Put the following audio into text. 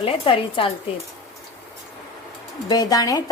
तरी चालतील. बेदाणे.